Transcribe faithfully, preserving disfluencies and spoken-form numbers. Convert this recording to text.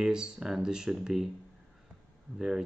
And this should be very.